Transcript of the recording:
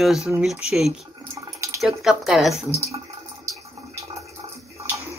Milkshake. Çok kapkarasın.